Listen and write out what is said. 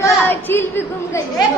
चील भी घूम गई.